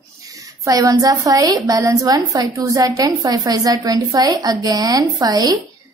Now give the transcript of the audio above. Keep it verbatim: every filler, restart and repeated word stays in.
Five ones are five, balance one, five twos are ten, five fives are twenty-five, again five.